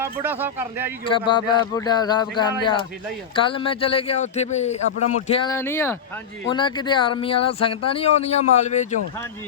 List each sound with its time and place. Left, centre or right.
0.0 s speech: centre
1.3 s speech: centre